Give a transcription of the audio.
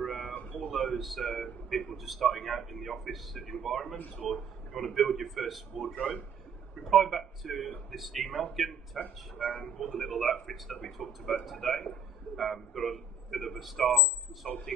All those people just starting out in the office environment, or you want to build your first wardrobe, reply back to this email, get in touch, and all the little outfits that we talked about today. We've got a bit of a style consulting.